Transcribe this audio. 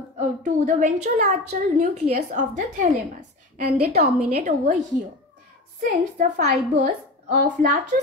to the ventrolateral nucleus of the thalamus, and they terminate over here. Since the fibers of lateral